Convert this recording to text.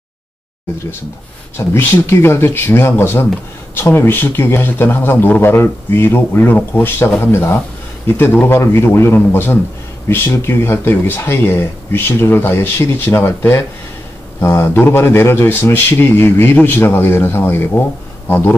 드리겠습니다. 자, 윗실 끼우기 할 때 중요한 것은 처음에 윗실 끼우기 하실 때는 항상 노루발을 위로 올려놓고 시작을 합니다. 이때 노루발을 위로 올려놓는 것은 윗실 끼우기 할 때 여기 사이에 윗실 조절 다이에 실이 지나갈 때 노루발이 내려져 있으면 실이 이 위로 지나가게 되는 상황이 되고 노루